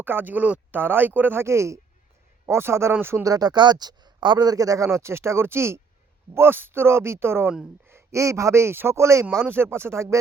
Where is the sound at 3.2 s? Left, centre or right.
Right.